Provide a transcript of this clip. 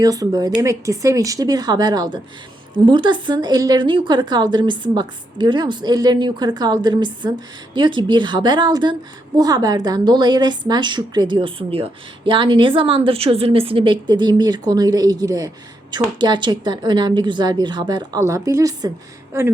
Böyle. Demek ki sevinçli bir haber aldın. Buradasın, ellerini yukarı kaldırmışsın. Bak görüyor musun? Ellerini yukarı kaldırmışsın. Diyor ki bir haber aldın. Bu haberden dolayı resmen şükrediyorsun diyor. Yani ne zamandır çözülmesini beklediğin bir konuyla ilgili çok gerçekten önemli güzel bir haber alabilirsin. Önüm.